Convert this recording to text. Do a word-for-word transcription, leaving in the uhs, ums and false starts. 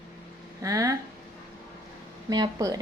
ฮะ แมวเปิด